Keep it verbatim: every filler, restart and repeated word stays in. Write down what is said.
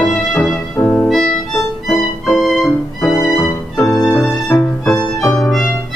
(no speech)